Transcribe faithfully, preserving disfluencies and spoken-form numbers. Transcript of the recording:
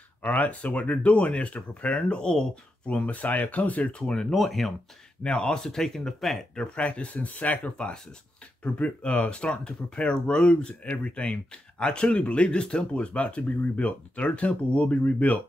All right, so what they're doing is they're preparing the oil for when Messiah comes here to anoint him. Now, also taking the fact they're practicing sacrifices, uh, starting to prepare robes and everything. I truly believe this temple is about to be rebuilt. The third temple will be rebuilt.